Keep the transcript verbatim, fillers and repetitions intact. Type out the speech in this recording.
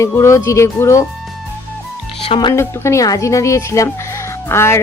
গুঁড়ো, জিরে গুঁড়ো, সামান্য একটুখানি আজিনা দিয়েছিলাম। আর।